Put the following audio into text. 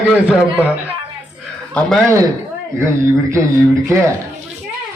అమ్మా అమ్మాయి, ఇక ఈవిడికే ఈవిడికే.